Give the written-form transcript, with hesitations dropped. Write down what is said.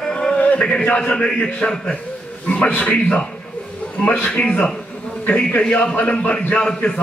लेकिन चाचा मेरी एक शर्त है, मशकीजा मशकीजा, कहीं कहीं आप अलम वाली ज़ियारत के।